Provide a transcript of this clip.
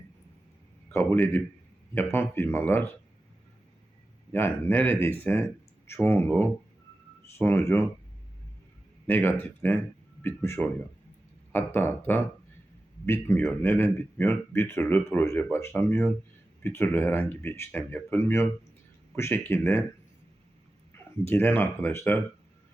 Kabul edip yapan firmalar yani neredeyse çoğunluğu sonucu negatifle bitmiş oluyor. Hatta hatta bitmiyor. Neden bitmiyor? Bir türlü proje başlamıyor. Bir türlü herhangi bir işlem yapılmıyor. Bu şekilde gelen arkadaşlar.